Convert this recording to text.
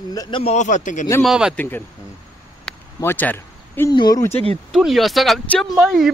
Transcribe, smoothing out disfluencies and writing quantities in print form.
Ne ma overthinken. Ne ma overthinken. Mochari. Inyoru chekitulyoso chemoi.